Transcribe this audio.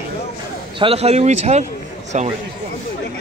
شحال خالي ويت شحال؟ السلام عليكم.